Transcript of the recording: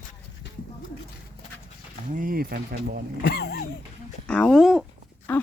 นี่แฟนบอล เอา